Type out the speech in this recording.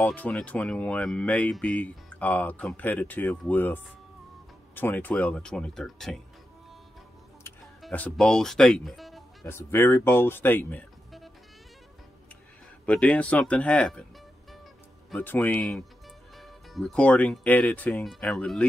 2021 may be competitive with 2012 and 2013. That's a bold statement. That's a very bold statement. But then something happened between recording, editing, and